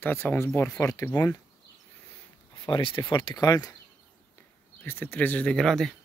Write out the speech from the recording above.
Uitați, au un zbor foarte bun. Afară este foarte cald, peste 30 de grade.